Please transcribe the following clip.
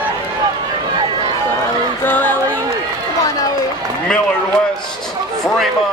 Go, Ellie. Go, Ellie. Come on, Ellie. Millard West, Fremont.